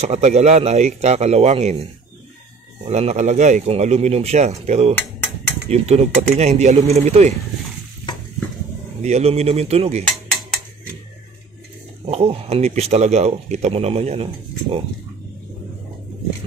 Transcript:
Sa katagalan ay kakalawangin. Wala nakalagay kung aluminum siya. Pero yung tunog pati niya, hindi aluminum ito eh. Hindi aluminum yung tunog eh. Ako, ang nipis talaga oh. Kita mo naman yan oh. Oh.